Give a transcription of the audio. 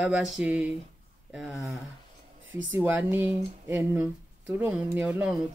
Bá ṣe fi sí wa ní ẹnu, torí òun ni Ọlọ́run.